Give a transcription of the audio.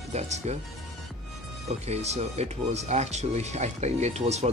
That's good. Okay, so it was actually, I think it was for